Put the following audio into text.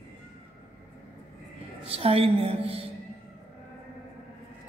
Sine x.